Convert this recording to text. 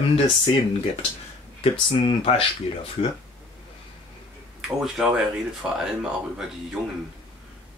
Szenen gibt. Gibt es ein Beispiel dafür? Oh, ich glaube, er redet vor allem auch über die jungen.